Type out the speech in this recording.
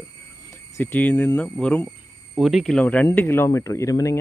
സിറ്റിയിൽ നിന്ന് വെറും 1 കിലോമീറ്റർ, 2 കിലോമീറ്റർ, ഇരുമനങ്ങ.